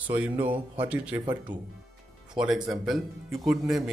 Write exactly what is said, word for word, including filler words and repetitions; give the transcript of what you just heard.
so you know what it refers to. For example, you could name